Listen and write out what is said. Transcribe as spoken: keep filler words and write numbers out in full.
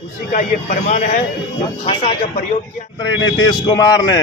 उसी का ये प्रमाण है जो भाषा का प्रयोग किया। नीतीश कुमार ने।